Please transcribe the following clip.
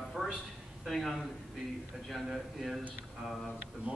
First thing on the agenda is the